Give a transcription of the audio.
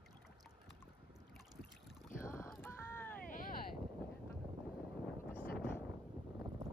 やばい。はい。ありがとう。落としちゃった。